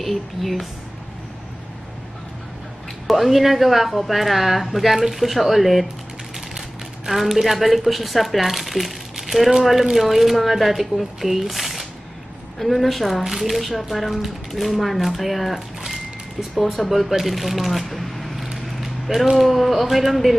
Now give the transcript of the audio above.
8 years. So, ang ginagawa ko para magamit ko siya ulit, binabalik ko siya sa plastic. Pero alam nyo, yung mga dati kong case, ano na siya, hindi na siya parang luma na, kaya disposable pa din tong mga to. Pero okay lang din.